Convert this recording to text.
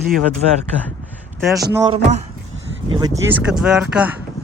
Ліва дверка теж норма. І водійська дверка.